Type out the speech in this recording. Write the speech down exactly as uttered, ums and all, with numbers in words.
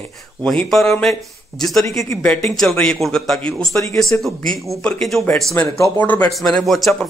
वहीं पर हमें जिस तरीके की बैटिंग चल रही है कोलकाता की, उस तरीके से तो बी ऊपर के जो बैट्समैन है, top order batsman है, वो अच्छा।